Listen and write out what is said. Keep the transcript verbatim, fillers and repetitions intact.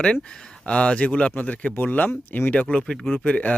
পারেন, যেগুলো আপনাদেরকে বললাম ইমিডাক্লোপ্রিড গ্রুপের।